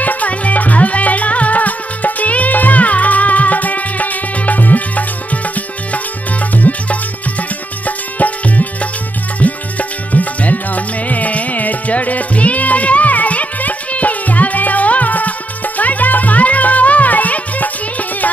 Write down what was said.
मने अवलो आवे। महलों में चढ़ती रे हिचकी आवे ओ, बड़ा मारो हिचकी।